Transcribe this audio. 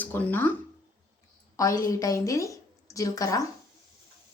Oil heat అయింది, జీలకర్ర.